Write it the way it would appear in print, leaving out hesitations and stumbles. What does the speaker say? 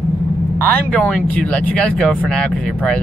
I'm going to let you guys go for now because you're probably